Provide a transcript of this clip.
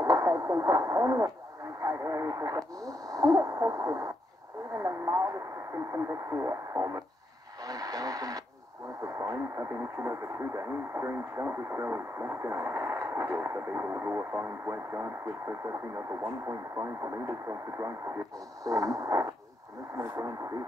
If they've been to any of the identified areas of venue and get tested if even the mildest of symptoms appear. Almost $5,000 worth of fines have been issued over 2 days during South Australia's lockdown. The people who were fined were charged with possessing over 1.5 litres of the drug GHB. Police Commissioner Grant